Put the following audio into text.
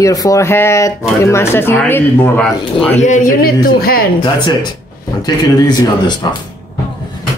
Your forehead, you Right, then massage. You I need more of that. I to take it Yeah, you need two easy. Hands. That's it. I'm taking it easy on this stuff.